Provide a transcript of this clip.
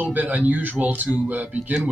Bit unusual to begin.